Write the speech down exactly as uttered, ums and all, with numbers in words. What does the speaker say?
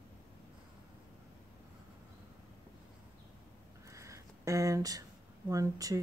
And one, two,